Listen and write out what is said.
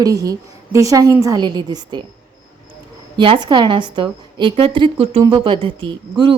पिढीही दिशाहीन झालेली दिसते. याच कारणास्तव एकत्रित कुटुंब पद्धती, गुरु.